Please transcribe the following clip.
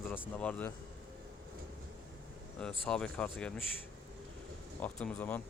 Arasında vardı. Sağ bek kartı gelmiş. Baktığımız zaman.